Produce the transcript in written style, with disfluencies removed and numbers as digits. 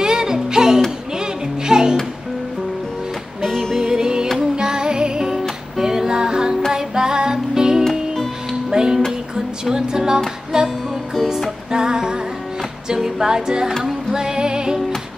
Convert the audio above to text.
Hey hey ไม่เบื่อได้ยังไง เวลาห่างไกลแบบนี้ ไม่มีคนชวนทะเลาะและพูดคุยสบตา จะมีปากจะทำเพลง。